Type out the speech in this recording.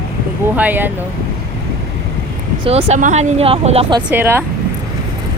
Buhay ano. So samahan ninyo ako, Lakwatsera.